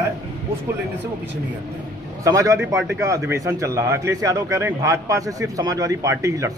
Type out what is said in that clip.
है उसको लेने से वो पीछे नहीं हटते। समाजवादी पार्टी का अधिवेशन चल रहा है, अखिलेश यादव कह रहे हैं भाजपा से सिर्फ समाजवादी पार्टी ही लड़।